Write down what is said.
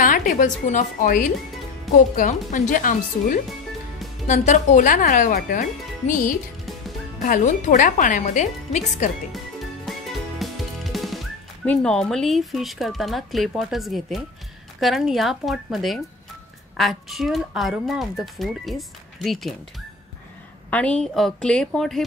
4 tablespoon of oil, कोकम म्हणजे आमसूल, नंतर ओला नारळ वाटण, मीठ घालून थोड्या पाण्यामध्ये मिक्स करते. मी नॉर्मली फिश करताना क्ले पॉटच घेते, कारण या पॉटमध्ये actual aroma of the food is retained आणि क्ले पॉट हे.